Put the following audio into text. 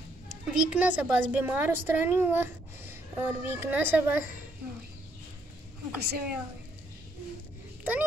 Weakness है बस, बीमार उस तरह नहीं हुआ और वीकनेस है बस। गुस्से में आ गए। पता नहीं।